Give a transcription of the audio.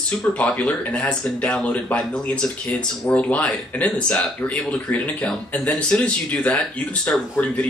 Super popular and has been downloaded by millions of kids worldwide. And in this app, you're able to create an account, and then as soon as you do that, you can start recording videos.